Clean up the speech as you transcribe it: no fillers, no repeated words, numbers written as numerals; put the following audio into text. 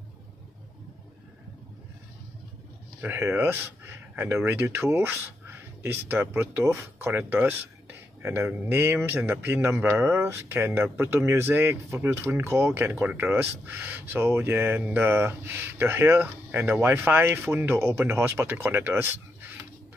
The here's and the radio tools. This is the Bluetooth connectors and the names and the pin numbers. Can the Bluetooth music, Bluetooth phone call can connectors. So then the here and the Wi-Fi phone to open the hotspot to connectors.